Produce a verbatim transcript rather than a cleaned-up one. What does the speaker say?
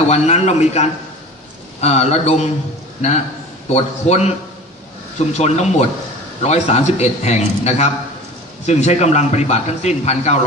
วันนั้นเรามีการ ระดมนะตรวจค้น ชุมชนทั้งหมด หนึ่งร้อยสามสิบเอ็ด แห่งนะครับ ซึ่งใช้กำลังปฏิบัติทั้งสิ้น หนึ่งพันเก้าร้อย